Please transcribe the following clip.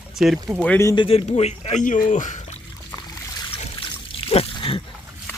ചെരുപ്പ് പോയടീന്റെ ചെരുപ്പ് പോയി. അയ്യോ.